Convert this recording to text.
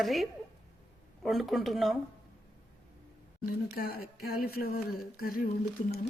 Curry వండుకుంటున్నాము. నేను cauliflower curry వండుతున్నాను.